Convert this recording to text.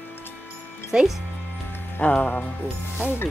Seis? Oo. Ay,